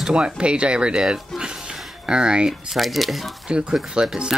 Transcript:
One page I ever did. All right, so I did do a quick flip. It's